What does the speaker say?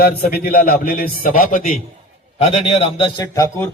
समितीला लाभलेले सभापती आदरणीय रामदास शेठ ठाकूर.